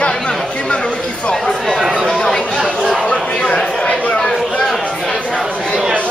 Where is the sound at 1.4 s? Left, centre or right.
Centre.